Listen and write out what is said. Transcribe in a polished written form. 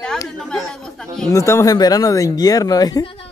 No estamos en verano de invierno, ¿eh?